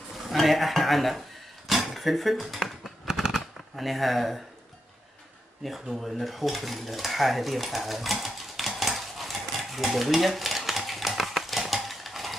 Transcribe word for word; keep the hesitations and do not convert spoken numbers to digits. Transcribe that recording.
معناها إحنا عندنا الفلفل، معناها ناخذوا نرحوه في الرحاه هذه نتاع اليدوية.